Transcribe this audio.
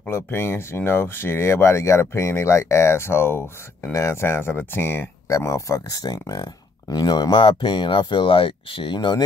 Opinions, you know, shit, everybody got opinion. They like assholes. And 9 times out of 10, that motherfucker stink, man. You know, in my opinion, I feel like, shit, you know,